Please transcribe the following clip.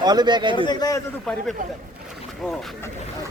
All bag आहे. एकदा यायचं दुपारी पेपर. हो.